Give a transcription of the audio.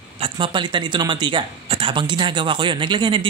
At mapalitan ito ng mantika. At habang ginagawa ko yon, naglagay na din